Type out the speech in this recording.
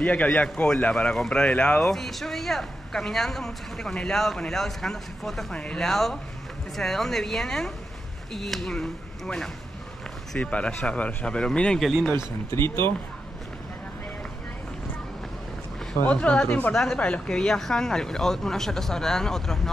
Veía que había cola para comprar helado. Sí, yo veía caminando mucha gente con helado y sacándose fotos con el helado. O sea, ¿de dónde vienen? Y bueno. Sí, para allá, para allá. Pero miren qué lindo el centrito. Otro dato importante para los que viajan, unos ya lo sabrán, otros no.